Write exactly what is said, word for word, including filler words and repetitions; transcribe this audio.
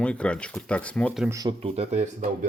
Экранчику. Так, смотрим, что тут. Это я всегда убираю.